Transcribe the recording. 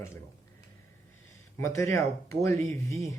Важливо. Матеріал поліві.